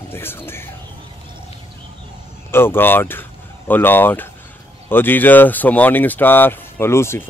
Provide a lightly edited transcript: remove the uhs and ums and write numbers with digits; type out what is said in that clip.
देख सकते हैं। Oh God, oh Lord, oh Jesus, oh morning star, oh Lucifer.